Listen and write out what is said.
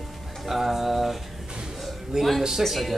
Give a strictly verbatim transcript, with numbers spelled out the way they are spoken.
Uh, leading to six, I guess.